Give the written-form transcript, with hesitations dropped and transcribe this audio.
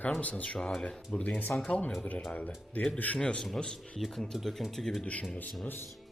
Bakar mısınız şu hale? Burada insan kalmıyordur herhalde diye düşünüyorsunuz. Yıkıntı döküntü gibi düşünüyorsunuz.